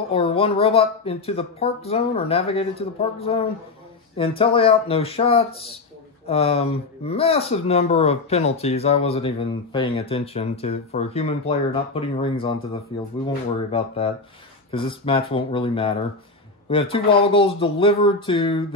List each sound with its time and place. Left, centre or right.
0.1 s speech: centre